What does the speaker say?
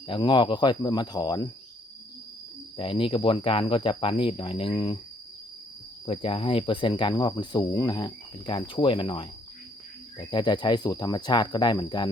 แล้วงอกก็ค่อยมาถอน แต่อันนี้กระบวนการก็จะปานีตหน่อยนึง เพื่อจะให้เปอร์เซ็นต์การงอกมันสูงนะฮะเป็นการช่วยมันหน่อย แต่ถ้าจะใช้สูตรธรรมชาติก็ได้เหมือนกัน